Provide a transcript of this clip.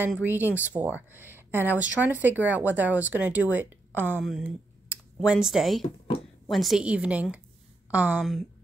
Readings for. And I was trying to figure out whether I was going to do it Wednesday evening.